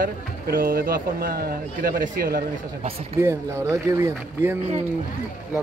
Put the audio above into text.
Pero de todas formas, ¿qué te ha parecido la organización? Bien, la verdad que bien. Bien la